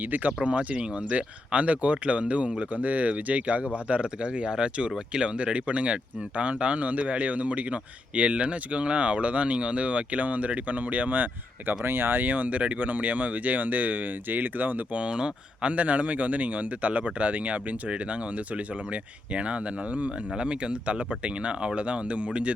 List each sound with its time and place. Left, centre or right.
0.0 s speech: right
0.4 s speech: right
11.9 s speech: right
12.2 s speech: right
14.9 s speech: right
15.7 s speech: right